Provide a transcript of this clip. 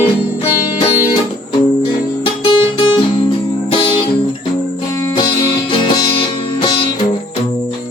(no speech)